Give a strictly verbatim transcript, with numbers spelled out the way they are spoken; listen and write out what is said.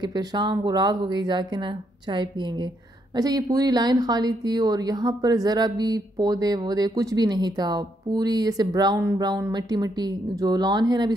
कि फिर शाम को, रात को कहीं जाके ना चाय पियेंगे। अच्छा, ये पूरी लाइन खाली थी और यहाँ पर ज़रा भी पौधे वौधे कुछ भी नहीं था। पूरी जैसे ब्राउन ब्राउन मट्टी मट्टी जो लॉन है ना अभी।